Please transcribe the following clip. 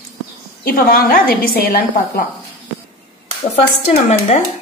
இப்போ வாங்க அது எப்படி செய்யலாம்னு பார்க்கலாம். ஃபர்ஸ்ட் நம்ம இந்த